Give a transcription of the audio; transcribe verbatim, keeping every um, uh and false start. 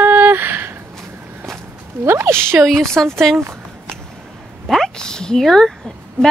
Uh, let me show you something. Back here,